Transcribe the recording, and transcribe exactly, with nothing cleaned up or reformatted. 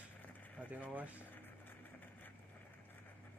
Ha, tengok bos.